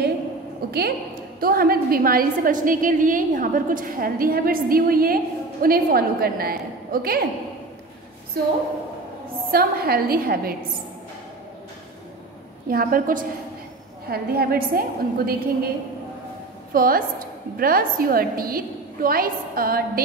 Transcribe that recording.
Okay, तो हमें बीमारी से बचने के लिए यहाँ पर कुछ हेल्दी हैबिट्स दी हुई है, उन्हें फॉलो करना है। Okay, so some healthy habits, यहाँ पर कुछ हेल्दी हैबिट्स हैं, उनको देखेंगे। First, brush your teeth twice a day.